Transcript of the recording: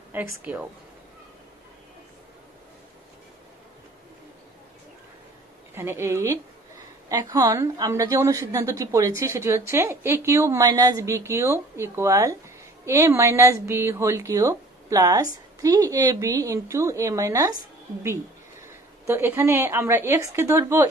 X cube, এখানে 8। এখন আমরা যে অনুসিদ্ধান্তটি পড়েছি সেটি হচ্ছে a cube minus b cube equal a minus b whole cube plus 3ab into a minus b। তো এখানে আমরা এক্স কে ধরবো।